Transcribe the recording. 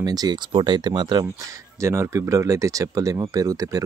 మంచి ఎక్స్పోర్ట్ అయితే మాత్రం జనవరి ఫిబ్రవరిలో అయితే చెప్పలేము, పెరిగితే.